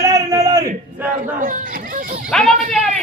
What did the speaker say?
நல்லா இரு. சரிதான். தளபதியாரே.